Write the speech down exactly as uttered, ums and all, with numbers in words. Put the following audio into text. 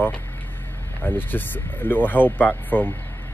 And it's just a little held back from.